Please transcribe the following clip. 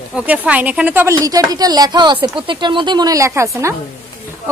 Okay fine. এখানে তো আবার লিটার টিটার লেখাও আছে, প্রত্যেকটার মধ্যে মনে হয় লেখা আছে না?